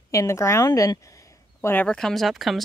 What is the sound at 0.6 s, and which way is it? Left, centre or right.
Speech, left.